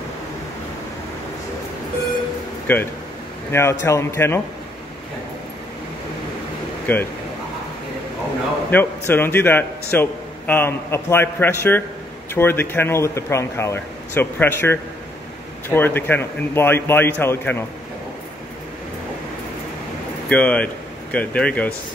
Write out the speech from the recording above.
Good. Now tell him kennel. Good. Oh no. Nope, so don't do that. So apply pressure toward the kennel with the prong collar. So pressure toward the kennel, and while you tell the kennel. Good, good. There he goes.